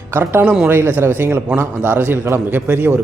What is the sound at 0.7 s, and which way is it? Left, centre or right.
A man's voice, right.